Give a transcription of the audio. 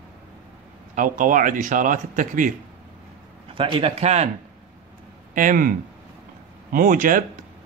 أو قواعد إشارات التكبير. فإذا كان M موجب.